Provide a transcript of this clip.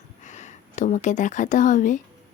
তোমাকে দেখাতে হবে।